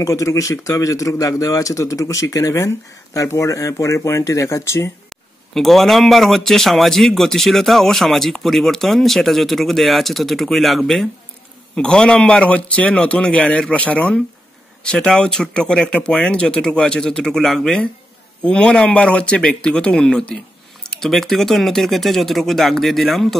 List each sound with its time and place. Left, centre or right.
0.0 s speech: left
5.5 s a man's voice: centre